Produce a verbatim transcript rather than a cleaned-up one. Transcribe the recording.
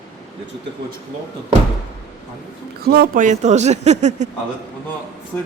Якщо ти хочеш хлопнути, то... А ну тут. Хлопає теж. Але воно сильно.